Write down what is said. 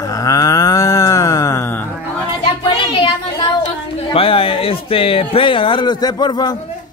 Ah. ¿Se acuerdan que ya mandado? Vaya, Pey, agárrelo usted, porfa.